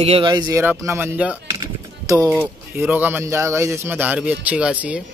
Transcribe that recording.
देखिए गाइस ये रहा अपना मंजा, तो हीरो का मंजा है गाइस, इसमें धार भी अच्छी खासी है।